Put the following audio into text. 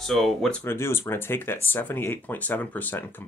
So what it's going to do is we're going to take that 78.7% and